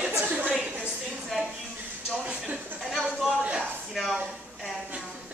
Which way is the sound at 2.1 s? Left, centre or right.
Right.